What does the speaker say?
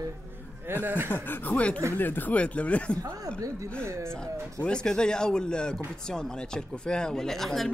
أنا خوات الأولاد، خوات الأولاد. آه بلادي ليه. و est-ce que هذايا أول compétition معناها تشاركوا فيها ولا؟ إحنا.